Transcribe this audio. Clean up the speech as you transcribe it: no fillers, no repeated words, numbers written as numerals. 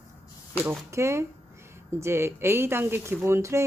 이렇게 이제 A단계 기본.